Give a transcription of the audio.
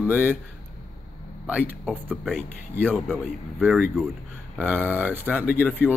There, bait off the bank, yellowbelly, very good. Starting to get a few